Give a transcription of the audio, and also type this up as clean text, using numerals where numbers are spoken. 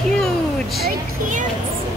Huge. I can't.